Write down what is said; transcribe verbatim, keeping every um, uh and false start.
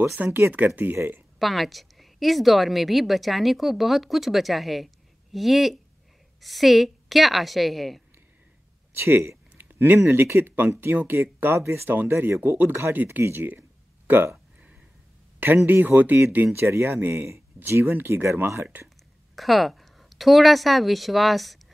संकेत करती है। पाँच, इस दौर में भी बचाने को बहुत कुछ बचा है, ये से क्या आशय है? छः, निम्नलिखित पंक्तियों के काव्य सौंदर्य को उद्घाटित कीजिए। क, ठंडी होती दिनचर्या में जीवन की गर्माहट। ख, थोड़ा सा विश्वास।